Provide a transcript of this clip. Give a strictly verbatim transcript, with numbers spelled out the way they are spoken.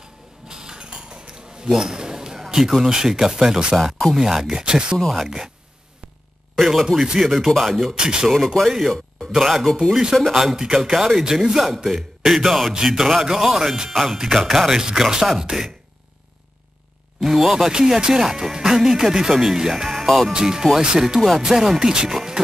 Buono. Chi conosce il caffè lo sa, come A G, c'è solo A G. Per la pulizia del tuo bagno ci sono qua io. Drago Pulisan anticalcare igienizzante. E da oggi Drago Orange anticalcare sgrassante. Nuova Kia Cerato, amica di famiglia. Oggi può essere tua a zero anticipo.